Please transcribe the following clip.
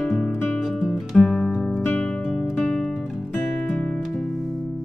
(no speech)